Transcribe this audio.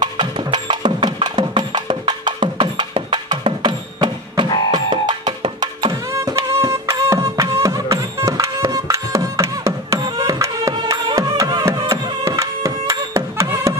(no speech)